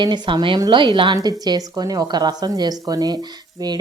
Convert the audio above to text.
లేని సమయంలో ఇలాంటివి చేసుకొని ఒక రసం చేసుకొని వేడి.